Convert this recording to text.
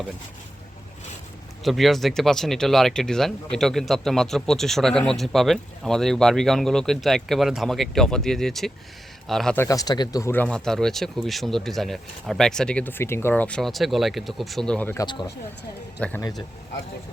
পাবেন। তো ভিউয়ার্স দেখতে পাচ্ছেন, এটা হলো আরেকটি ডিজাইন। এটাও কিন্তু আপনি মাত্র 2500 টাকার মধ্যে পাবেন। আমাদের এই বারবি গাউনগুলো কিন্তু একেবারে ধামাকা একটি অফার দিয়ে দিয়েছি। আর হাতার কাজটা কিন্তু হুররাম হাতা রয়েছে, খুবই সুন্দর ডিজাইনের। আর ব্যাক সাইডে কিন্তু ফিটিং করার অপশন আছে, গলায় কিন্তু খুব সুন্দরভাবে কাজ করা। দেখেন এই যে।